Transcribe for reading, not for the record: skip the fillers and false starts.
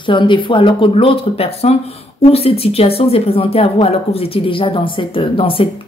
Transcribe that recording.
Un défaut alors que l'autre personne ou cette situation s'est présentée à vous alors que vous étiez déjà dans cette